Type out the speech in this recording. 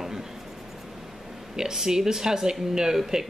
Yeah, see, this has like no pigment.